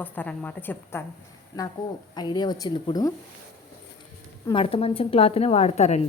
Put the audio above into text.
వస్తారనమాట. చెప్తాను, నాకు ఐడియా వచ్చింది ఇప్పుడు. మడత మంచం క్లాత్నే వాడతారండి.